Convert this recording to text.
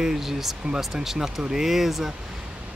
Verdes, com bastante natureza.